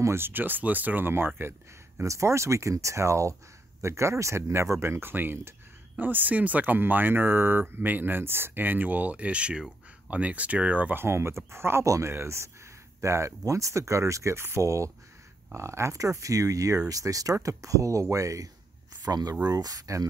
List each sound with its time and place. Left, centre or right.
0.0 s speech: right
2.0 s speech: right
11.1 s speech: right
11.8 s speech: right
12.1 s speech: right
19.0 s speech: right